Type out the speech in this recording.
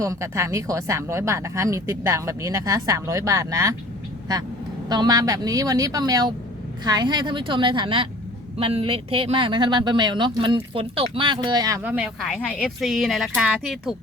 มกระถางนี้ขอ300 บาทนะคะ มีติดด่างแบบนี้นะคะ300 บาทนะ ค่ะ ต่อมาแบบนี้วันนี้ป้าแมวขายให้ท่านผู้ชมในฐานะ มันเละเทะมากนะคะบ้านป้าแมวเนาะมันฝนตกมากเลยอ่ะป้าแมวขายให้ FC ในราคาที่ถูก